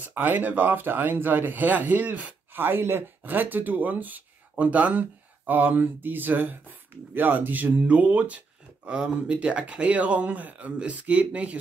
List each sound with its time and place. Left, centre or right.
0.0 s speech: right
2.5 s speech: right